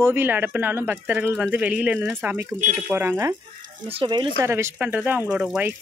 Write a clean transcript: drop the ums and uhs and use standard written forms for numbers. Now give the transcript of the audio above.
கோவில் அடப்புனாலும் பக்தர்கள் வந்து வெளியில நின்று சாமி கும்பிட்டுட்டு போகிறாங்க. மிஸ்டர் வேலு சாரை விஷ் பண்ணுறது அவங்களோட ஒய்ஃப்.